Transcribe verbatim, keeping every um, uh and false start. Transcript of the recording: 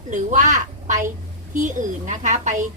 หรือว่าไปที่อื่นนะคะ ไป